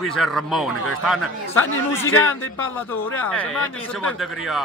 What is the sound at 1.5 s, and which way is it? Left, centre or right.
Speech, left.